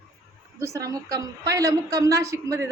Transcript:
दुसरा मुक्काम, पहिला मुक्काम नाशिकमध्ये.